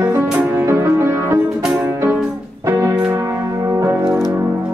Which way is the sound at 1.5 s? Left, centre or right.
Centre.